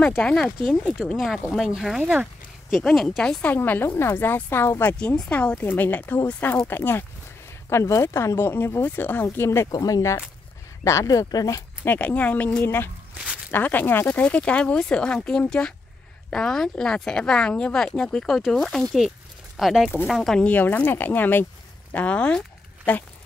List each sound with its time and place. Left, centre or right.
0.2 s a woman's voice: centre
2.0 s speech: centre
2.7 s a woman's voice: centre
3.5 s speech: left
4.9 s speech: centre; by 7.1 s left
7.7 s speech: left
9.7 s speech: left
11.9 s speech: left; by 18.9 s centre
18.9 s a sound: centre
20.1 s a woman's voice: centre
20.4 s speech: left